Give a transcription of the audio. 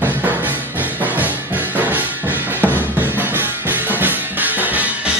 (no speech)